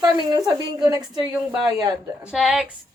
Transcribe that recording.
Timing nung sabihin ko next year yung bayad. Checks.